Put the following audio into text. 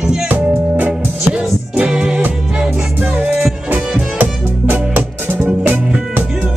Just can't express.